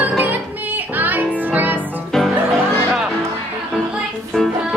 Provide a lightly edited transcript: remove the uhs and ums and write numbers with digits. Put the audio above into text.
Look at me, I'm stressed.